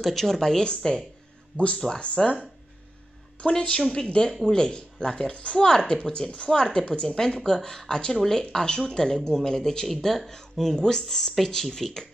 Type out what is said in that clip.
Că ciorba este gustoasă, puneți și un pic de ulei la fiert, foarte puțin, foarte puțin, pentru că acel ulei ajută legumele, deci îi dă un gust specific.